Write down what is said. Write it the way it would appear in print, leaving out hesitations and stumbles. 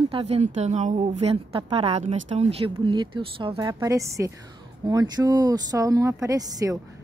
Não tá ventando, ó, o vento tá parado, mas tá um dia bonito e o sol vai aparecer. Ontem o sol não apareceu.